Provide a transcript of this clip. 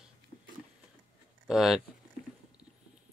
But.